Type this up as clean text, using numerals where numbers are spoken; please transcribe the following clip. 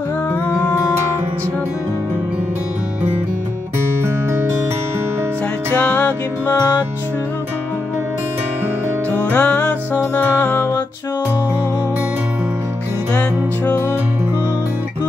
한참을 살짝 입 맞추고 돌아서 나왔죠. 그댄 좋은 꿈.